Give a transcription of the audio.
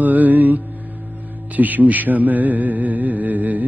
Tikmişəm.